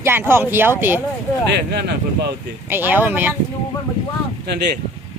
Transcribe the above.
ย่านท้องเขียวติ เด้งานนั่นเพิ่นเบาติ ไอแอลแม่ อยู่มันมาอยู่เอา นั่นเด้